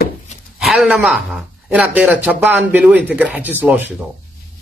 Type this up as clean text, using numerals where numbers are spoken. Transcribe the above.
Xalna ma aha inaa qiira jabaan beelweynta Garxajis loo shido.